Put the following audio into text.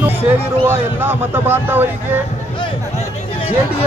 ಸೇರಿರುವ ಎಲ್ಲ ಮತ ಬಾಂಧವರಿಗೆ ಜೆಡಿಎಸ್.